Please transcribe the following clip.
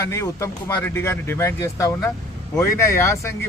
ఉత్తమ్ కుమార్ రెడ్డి గారిని డిమాండ్ చేస్తా ఉన్నా. పోయిన యాసంగి